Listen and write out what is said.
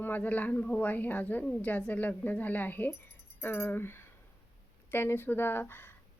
माझा लहान भाऊ आहे अजून, ज्याचं लग्न झालं आहे, त्यानेसुद्धा.